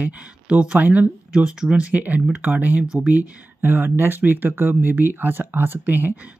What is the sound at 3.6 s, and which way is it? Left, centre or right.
Speech, right.